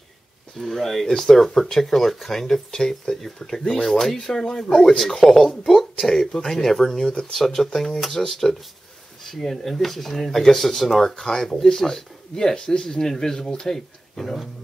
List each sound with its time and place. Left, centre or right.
0.6 s speech: centre